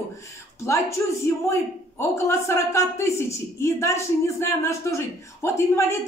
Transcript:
Плачу зимой около 40 тысяч и дальше не знаю, на что жить. Вот инвалид.